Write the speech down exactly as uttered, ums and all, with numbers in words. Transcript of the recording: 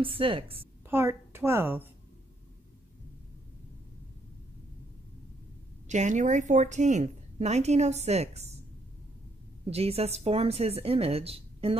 Six, Part twelve. January fourteenth, nineteen oh six. Jesus forms his image in the